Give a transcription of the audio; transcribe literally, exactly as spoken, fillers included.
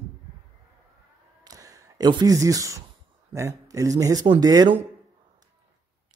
Eu fiz isso, né? Eles me responderam.